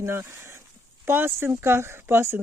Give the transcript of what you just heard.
На пасинках. Пасинки.